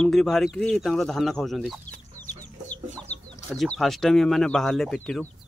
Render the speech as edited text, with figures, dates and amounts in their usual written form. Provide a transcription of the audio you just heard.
ବାହାରିକିରି ତାଙ୍କର ଧାନ ଖାଉଛନ୍ତି। ଆଜି ଫାର୍ଷ୍ଟ ଟାଇମ୍ ଏମାନେ ବାହାରିଲେ ପେଟିରୁ।